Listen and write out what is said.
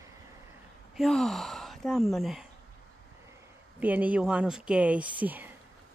Joo, tämmönen pieni juhannuskeissi.